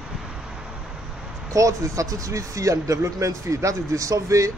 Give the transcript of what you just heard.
Called the statutory fee and development fee. That is the survey.